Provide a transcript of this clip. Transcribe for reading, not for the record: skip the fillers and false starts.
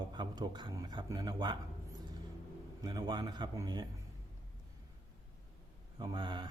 พระพุทโธคังนะครับ เนื้อนวะ เนื้อนวะนะครับตรงนี้ เอามา